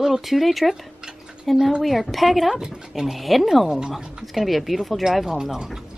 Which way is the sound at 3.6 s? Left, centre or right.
Centre.